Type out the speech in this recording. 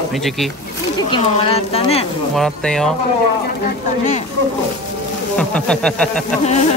みちき。みちきももらったね。もらったよ。もらったね。